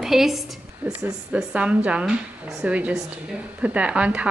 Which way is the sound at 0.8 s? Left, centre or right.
Right.